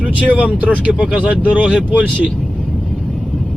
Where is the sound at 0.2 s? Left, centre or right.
Right.